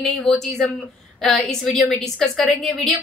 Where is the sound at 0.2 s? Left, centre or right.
Centre.